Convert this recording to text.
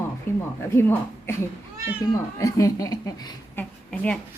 อกพี่หมอกพี่หมอก พี่หมอก อันเนี้ย